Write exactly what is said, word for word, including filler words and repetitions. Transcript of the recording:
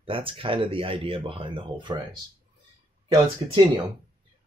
That's kind of the idea behind the whole phrase. Okay, let's continue.